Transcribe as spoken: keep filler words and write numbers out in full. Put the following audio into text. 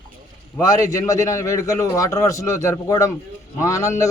వారి జన్మదిన వేడుకలు వాటర్ వర్క్స్లో జరుపుకోవడం మా ఆనంద.